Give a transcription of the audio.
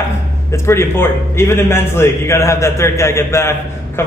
It's pretty important. Even in men's league, you got to have that third guy get back, cover.